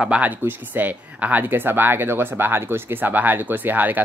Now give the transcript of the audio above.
Barra de Cusque Sé, a radica essa barra que eu gosto barra de cusque essa barra de cusque radica.